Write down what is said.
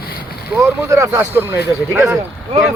তরমুজের আর চাষ করবো না এই দেশে, ঠিক আছে?